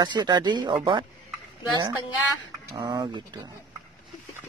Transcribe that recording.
Kasih tadi obat? 2,5. Oh gitu.